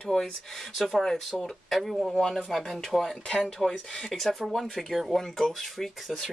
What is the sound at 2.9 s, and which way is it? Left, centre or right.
Speech, centre.